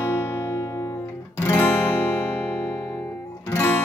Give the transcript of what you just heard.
(no speech)